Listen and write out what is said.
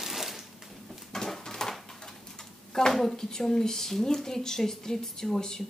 Колготки темно-синие, 36-38.